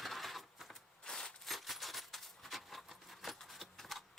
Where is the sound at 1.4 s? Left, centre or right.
Centre.